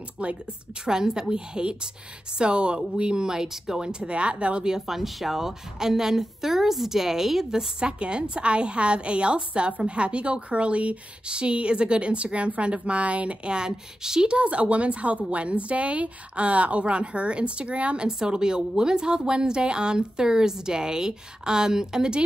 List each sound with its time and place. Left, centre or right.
0.2 s a woman's voice: right; by 3.9 s centre
3.9 s a woman's voice: right
4.6 s a woman's voice: centre
7.5 s a woman's voice: right